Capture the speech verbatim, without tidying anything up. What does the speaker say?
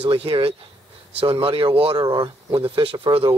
Easily hear it. So in muddier water or when the fish are further